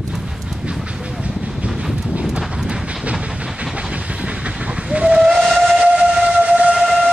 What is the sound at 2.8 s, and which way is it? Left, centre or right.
Vehicle, right.